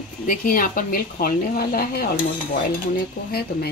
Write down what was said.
देखिए यहाँ पर मिल्क खौलने वाला है, ऑलमोस्ट बॉयल होने को है, तो मैं।